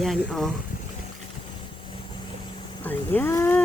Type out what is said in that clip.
Ayan, oh. Ayan.